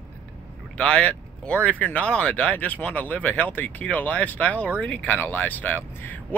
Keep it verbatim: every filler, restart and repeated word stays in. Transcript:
diet, or if you're not on a diet, just want to live a healthy keto lifestyle or any kind of lifestyle.